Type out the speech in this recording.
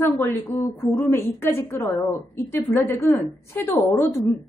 걸리고 고름에 이까지 끓어요. 이때 블라덱은 새도 얼어.